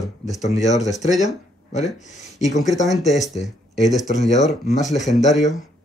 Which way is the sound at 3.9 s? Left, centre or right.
Left.